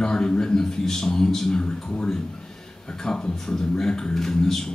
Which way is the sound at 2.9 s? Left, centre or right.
Centre.